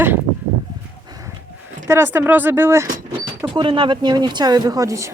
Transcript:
Teraz te mrozy były, to kury nawet nie chciały wychodzić.